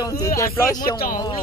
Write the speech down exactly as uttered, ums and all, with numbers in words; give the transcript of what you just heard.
Chỉ cái lo xong.